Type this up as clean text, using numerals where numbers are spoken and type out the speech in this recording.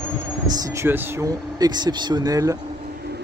Situation exceptionnelle.